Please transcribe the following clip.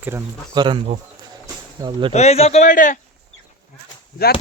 किरण, करण भाऊ आपलं. जाऊ का?